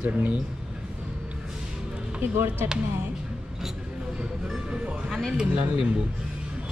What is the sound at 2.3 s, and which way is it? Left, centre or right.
Speech, right.